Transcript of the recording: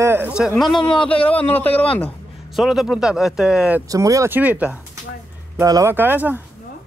No, no estoy grabando, no estoy grabando. Solo estoy preguntando, ¿se murió la chivita? ¿La vaca esa? No.